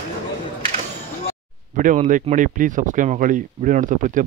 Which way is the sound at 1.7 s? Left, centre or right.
Right.